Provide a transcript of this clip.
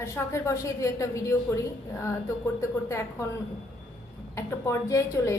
শখের বসে দু একটা ভিডিও করি, তো করতে করতে এখন একটা পর্যায়ে চলে।